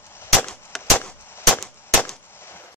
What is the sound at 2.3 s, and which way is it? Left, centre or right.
Gunshot, left.